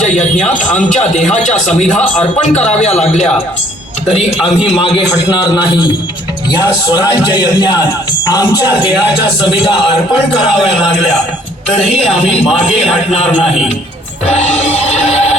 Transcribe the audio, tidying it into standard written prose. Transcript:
यज्ञात आमच्या देहाच्या समिधा अर्पण कराव्या लागल्या तरी आम्ही मागे हटणार नाही. या स्वराज्य यज्ञात आमच्या देहाच्या समिधा अर्पण कराव्या लागल्या तरी आम्ही मागे हटणार नाही.